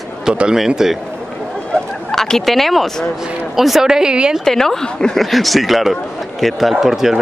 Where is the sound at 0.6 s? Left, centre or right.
Centre.